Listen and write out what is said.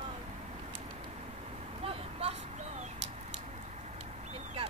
Paskaa. Mitkä?